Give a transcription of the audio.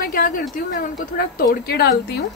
मैं क्या करती हूँ, मैं उनको थोड़ा तोड़ के डालती हूँ।